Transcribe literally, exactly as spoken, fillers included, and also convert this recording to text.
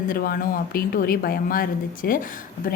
விழுந்துருவானோ அப்படின்ட்டு ஒரே பயமாக இருந்துச்சு. அப்புறம்.